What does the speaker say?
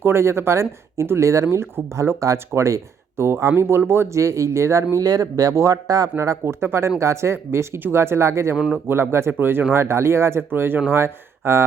করে যেতে পারেন, কিন্তু লেদার মিল খুব ভালো কাজ করে। তো আমি বলবো যে এই লেদার মিলের ব্যবহারটা আপনারা করতে পারেন গাছে, বেশ কিছু গাছে লাগে, যেমন গোলাপ গাছের প্রয়োজন হয়, ডালিয়া গাছের প্রয়োজন হয়।